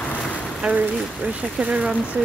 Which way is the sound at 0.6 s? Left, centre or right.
Centre.